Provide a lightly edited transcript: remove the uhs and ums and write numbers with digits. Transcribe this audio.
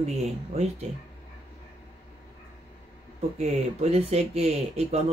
Bien, ¿oíste? Porque puede ser que cuando